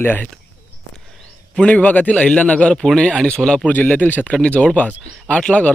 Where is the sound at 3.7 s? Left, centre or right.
Left.